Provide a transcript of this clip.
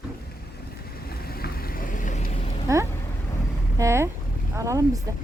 He? He. Alalım biz de.